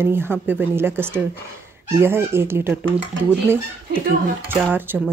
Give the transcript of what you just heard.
मैंने यहाँ पे वनीला कस्टर्ड लिया है 1 लीटर दूध में तकरीबन 4 चम्मच।